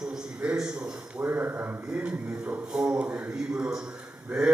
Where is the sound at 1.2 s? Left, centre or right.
Right.